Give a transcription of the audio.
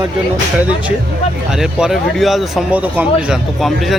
জন্য ছেড়ে দিচ্ছি। আর এরপরে ভিডিও আসবে সম্ভবত কম্পিটিশান, তো কম্পিটিশান।